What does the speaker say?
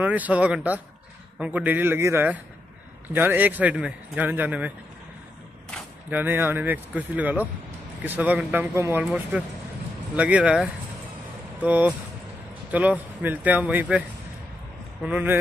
1.25 घंटा हमको डेली लग ही रहा है जाने एक साइड में, जाने जाने में, जाने आने में कुछ भी लगा लो कि 1.25 घंटा हमको ऑलमोस्ट लग ही रहा है। तो चलो मिलते हैं हम वहीं पे। उन्होंने।